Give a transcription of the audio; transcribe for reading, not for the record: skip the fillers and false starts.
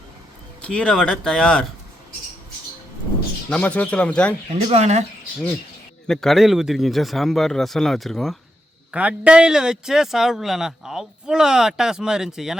கீரை வடை தயார். நம்ம சுவச்சலாம் மச்சான். கண்டிப்பாங்கண்ணே. என்ன கடையில் ஊற்றிருக்கீங்க சார்? சாம்பார் ரசம்லாம் வச்சுருக்கோம். கடையில் வச்சே சாப்பிடலாண்ணா, அவ்வளோ அட்டகாசமாக இருந்துச்சு. ஏன்னா.